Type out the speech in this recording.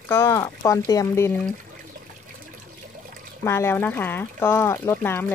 ก็ปอนเตรียมดิน มาแล้วนะคะ ก็รดน้ำ